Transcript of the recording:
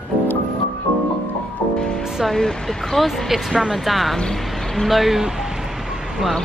So because it's Ramadan,